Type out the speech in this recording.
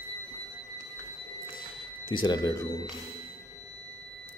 तीसरा बेडरूम।